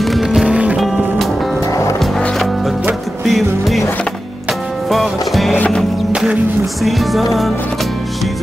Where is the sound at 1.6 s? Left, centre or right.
Left.